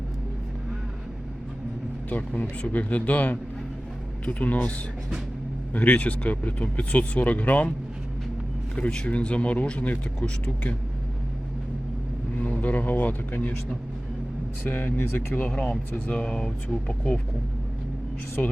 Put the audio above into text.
Так воно все виглядає. Тут у нас греческая, притом 540 грамм. Короче, він заморожений в такой штуке. Ну, дороговато, конечно. Це не за кілограм, це за цю упаковку. 600.